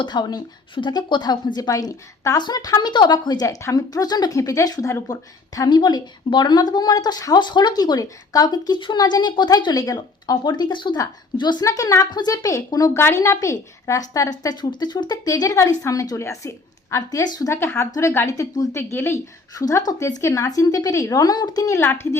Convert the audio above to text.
কোথাও নেই, সুধাকে কোথাও খুঁজে পায়নি। তা শুনে ঠাম্মি তো অবাক হয়ে যায়। ঠাম্মি প্রচণ্ড খেপে যায় সুধার উপর। ঠাম্মি বলে, বড়নাথ বৌমার তো সাহস হলো কি করে, কাউকে কিচ্ছু না জানিয়ে কোথায় চলে গেল? অপরদিকে সুধা জ্যোৎস্নাকে না খুঁজে পেয়ে, কোনো গাড়ি না পেয়ে রাস্তায় রাস্তায় ছুটতে ছুটতে তেজের গাড়ির সামনে চলে আসে। আর তেজ সুধাকে হাত ধরে গাড়িতে তুলতে গেলেই সুধা তো তেজকে না চিনতে পেরেই রণমূর্তি নিয়ে লাঠি দিয়ে।